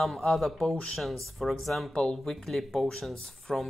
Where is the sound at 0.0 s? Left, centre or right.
Centre.